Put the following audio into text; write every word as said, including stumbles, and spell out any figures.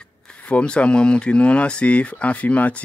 Fòm sa mwen montre nou la, se afimatif.